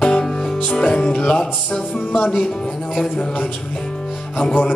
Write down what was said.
Spend lots of money every lottery. I'm gonna.